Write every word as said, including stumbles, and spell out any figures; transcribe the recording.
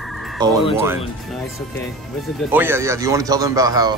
All, all in one. one. Nice, okay. Where's the good Oh, yeah, yeah. Do you want to tell them about how